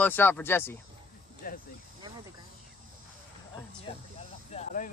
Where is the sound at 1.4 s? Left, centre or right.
Left.